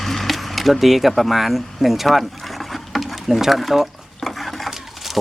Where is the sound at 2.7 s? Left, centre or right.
Centre.